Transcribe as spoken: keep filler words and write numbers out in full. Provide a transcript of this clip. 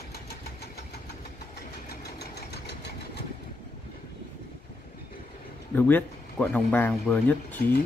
Được biết, quận Hồng Bàng vừa nhất trí.